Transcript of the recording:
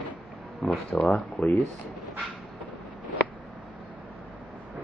مستواه كويس.